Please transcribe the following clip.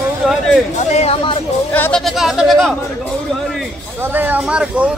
চলে আমার গৌর হরি, চলে আমার গৌর।